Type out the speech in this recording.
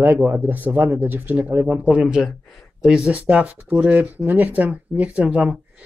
Lego adresowany do dziewczynek, ale wam powiem, że to jest zestaw, który, no nie chcę wam